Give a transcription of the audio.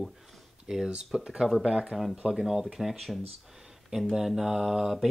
Is put the cover back on, plug in all the connections, and then